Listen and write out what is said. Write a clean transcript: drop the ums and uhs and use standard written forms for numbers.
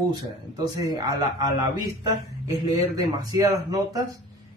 Entonces a la vista es leer demasiadas notas.